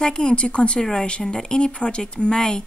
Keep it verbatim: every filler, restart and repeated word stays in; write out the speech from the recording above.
Taking into consideration that any project may